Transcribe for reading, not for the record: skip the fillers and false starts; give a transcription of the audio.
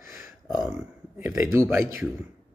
If they do bite you,